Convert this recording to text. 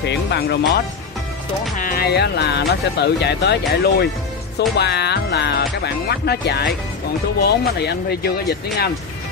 Khiển bằng remote. Số 2 á, là nó sẽ tự chạy tới chạy lui. Số 3 là các bạn ngoắt nó chạy. Còn số 4 thì anh Phi chưa có dịch tiếng Anh.